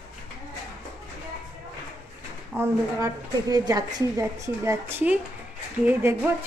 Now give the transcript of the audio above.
অন্ধকার থেকে যাচ্ছি যাচ্ছি যাচ্ছি, গিয়ে দেখবো।